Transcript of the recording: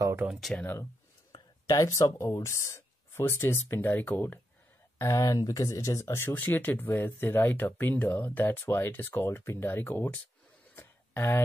Out on channel. Types of oaths. First is Pindaric oath, and because it is associated with the rite of Pinda, that's why it is called Pindaric oaths. And